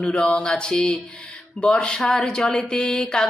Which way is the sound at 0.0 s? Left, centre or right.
Centre.